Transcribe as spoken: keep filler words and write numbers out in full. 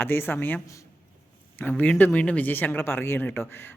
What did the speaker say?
അതേസമയം വീണ്ടും വീണ്ടും വിജയശങ്കർ പറയുകയാണ് കേട്ടോ.